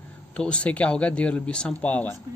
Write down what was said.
तो उससे क्या होगा, there will be some power.